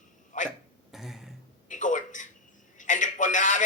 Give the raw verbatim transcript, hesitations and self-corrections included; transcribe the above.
My God, എന്റെ പൊന്നാവേ.